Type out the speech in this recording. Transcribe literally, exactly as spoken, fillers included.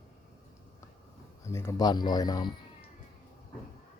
อันนี้ก็บ้านลอยน้ำ